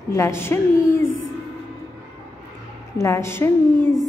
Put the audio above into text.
La chemise. La chemise.